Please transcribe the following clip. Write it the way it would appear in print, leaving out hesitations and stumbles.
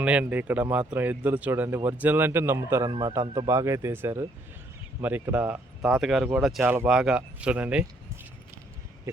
ఉన్నాయండి ఇక్కడ మాత్రం ఎద్దులు చూడండి, ఒరిజినల్ అంటే నమ్ముతారనమాట, అంత బాగా అయితే వేశారు. మరి ఇక్కడ తాతగారు కూడా చాలా బాగా చూడండి.